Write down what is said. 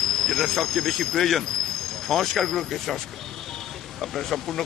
যেটা সবচেয়ে বেশি প্রয়োজন, সংস্কারগুলোকে সংস্কার আপনার সম্পূর্ণ।